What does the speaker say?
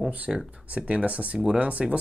Conserto. Você tendo essa segurança e você